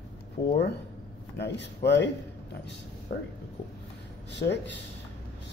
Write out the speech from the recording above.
4, nice. 5, nice. Very cool. 6.